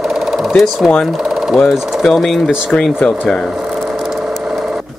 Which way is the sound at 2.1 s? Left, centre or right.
Centre.